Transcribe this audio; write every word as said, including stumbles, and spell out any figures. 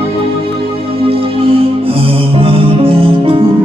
Awalnya ku.